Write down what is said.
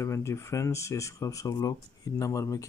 70 friends, इसको आप सब लोग 8 नंबर में।